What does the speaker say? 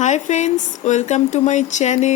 Hi friends, welcome to my channel.